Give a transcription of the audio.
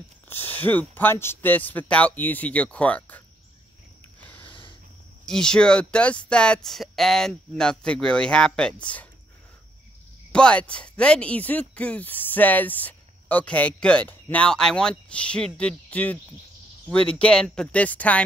To punch this without using your quirk. Eijiro does that, and nothing really happens. But then Izuku says, okay, good. Now I want you to do it again, but this time